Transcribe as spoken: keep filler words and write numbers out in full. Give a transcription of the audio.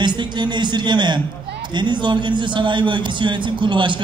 Desteklerini esirgemeyen Denizli Organize Sanayi Bölgesi Yönetim Kurulu Başkanı.